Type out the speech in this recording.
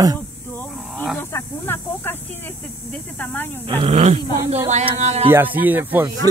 Y nos sacó una coca así de este tamaño, grandísima. Cuando vayan a grabar. Y así de for free.